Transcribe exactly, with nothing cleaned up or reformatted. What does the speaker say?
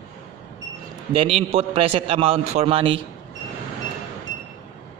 Then input preset amount for money.